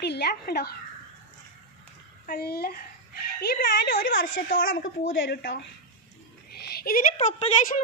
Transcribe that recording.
ഇല്ല കണ്ടോ, നല്ല ഈ പ്ലാന്റ് ഒരു വർഷത്തോളം നമുക്ക് പൂ തരും കേട്ടോ. ഇതിന് പ്രൊപ്പഗേഷൻ.